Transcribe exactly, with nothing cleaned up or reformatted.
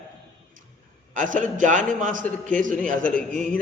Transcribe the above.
అసలు Johnny master కేసుని అసలు ఈయన.